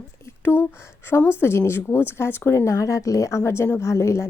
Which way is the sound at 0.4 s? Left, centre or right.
Left.